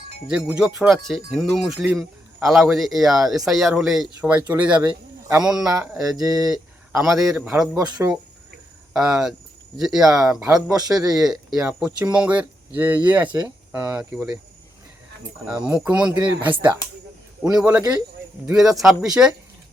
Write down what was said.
যে গুজব ছড়াচ্ছে হিন্দু মুসলিম আলাদা হয়ে এসআইআর হলে সবাই চলে যাবে, এমন না। যে আমাদের ভারতবর্ষ, যে ভারতবর্ষের পশ্চিমবঙ্গের যে ইয়ে আছে, কি বলে, মুখ্যমন্ত্রীর ভাইস্তা, উনি বলে কি 2026-এ।